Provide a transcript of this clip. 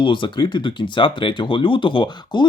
Було закрите до кінця 3 лютого, коли